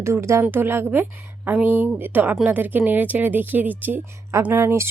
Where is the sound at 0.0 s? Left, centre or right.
Right.